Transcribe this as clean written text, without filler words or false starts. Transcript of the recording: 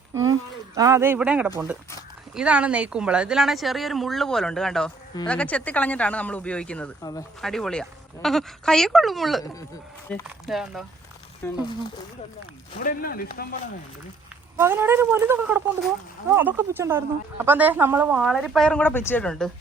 ആ അതെ, ഇവിടെയും കിടപ്പുണ്ട്. ഇതാണ് നെയ്ക്കുമ്പള. ഇതിലാണെങ്കിൽ ചെറിയൊരു മുള്ള് പോലെ ഉണ്ട് കണ്ടോ. അതൊക്കെ ചെത്തി കളഞ്ഞിട്ടാണ് നമ്മൾ ഉപയോഗിക്കുന്നത്. അടിപൊളിയാ, കയ്യെ കൊള്ളും മുള്ള്. ദേ കണ്ടോ? ഇവിടെ എല്ലാം ഉണ്ട്, ഇഷ്ടം പോലെ ഉണ്ട്. അതിനിടയിൽ വലുതൊക്കെ കിടപ്പുണ്ട്. അതൊക്കെ പിച്ചുണ്ടായിരുന്നു. അപ്പൊ അതെ, നമ്മൾ വാളരിപ്പയറും കൂടെ പിച്ചിട്ടുണ്ട്.